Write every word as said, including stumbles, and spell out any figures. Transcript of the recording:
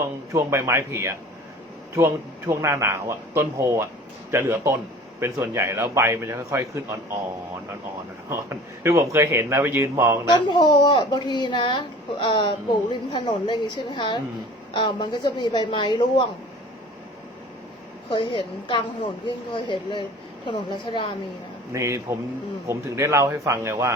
งช่วงใบไม้ผลิอะ ช่วงช่วงหน้าหนาวอะต้นโพอะจะเหลือต้นเป็นส่วนใหญ่แล้วใบมันจะค่อยๆขึ้นอ่อนๆอ่อนๆอ่อนๆคือผมเคยเห็นนะไปยืนมองนะ ต้นโพอ่ะบางทีนะเอ่อปลูกริมถนนอะไรอย่างงี้ใช่ไหมคะ อืม เอ่อมันก็จะมีใบไม้ร่วง เคยเห็นกลางถนนยิ่งเคยเห็นเลย ถนนรัชดามีนะ ในผม อืม ผมถึงได้เล่าให้ฟังไงว่า